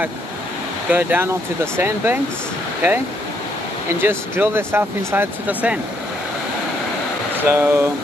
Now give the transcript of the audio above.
Go down onto the sandbanks, okay, and just drill themselves inside to the sand. So.